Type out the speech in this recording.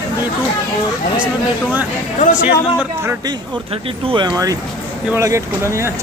B2 और इसमें B2 में सीट नंबर 30 और 32 है हमारी। ये वाला गेट खुला नहीं है।